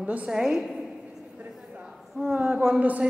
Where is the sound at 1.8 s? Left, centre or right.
Centre.